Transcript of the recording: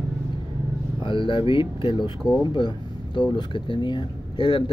Al David que los compro, todos los que tenía. Eran.